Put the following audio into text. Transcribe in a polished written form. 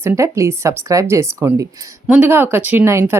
ఉంటే please subscribe చేసుకోండి. ముందుగా ఒక చిన్న.